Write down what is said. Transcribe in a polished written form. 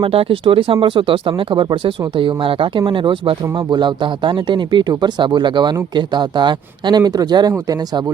માટે આખી સ્ટોરી સાંભળશો તો જ તમને ખબર પડશે શું થયું. મારા કાકી મને રોજ બાથરૂમમાં બોલાવતા હતા અને તેની પીઠ ઉપર સાબુ લગાવવાનું કહેતા હતા. અને મિત્રો, જ્યારે હું તેને સાબુ